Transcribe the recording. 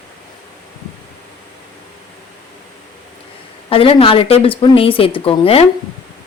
அதில் 4 table spoon நெய் சேர்த்துக்கோங்க.